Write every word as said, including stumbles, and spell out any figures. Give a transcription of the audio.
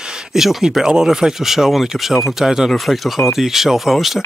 Is ook niet bij alle reflectors zo, want ik heb zelf een tijd een reflector gehad die ik zelf hostte.